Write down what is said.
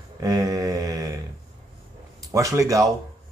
Eu acho legal.